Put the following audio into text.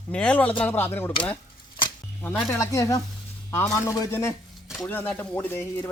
മേൽവളത്തിനാണ് പ്രാധാന്യം കൊടുക്കുന്നത്. നന്നായിട്ട് ഇളക്കിയ ശേഷം ആ മണ്ണ് ഉപയോഗിച്ച് തന്നെ കുഴി നന്നായിട്ട് മൂടി ദേ ഈ ഒരു.